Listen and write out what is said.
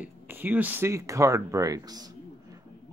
QC Card Breaks.